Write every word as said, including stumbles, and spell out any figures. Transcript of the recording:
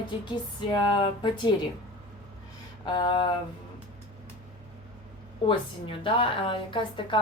Якісь е, потери е, осінню, да? Е, якась така.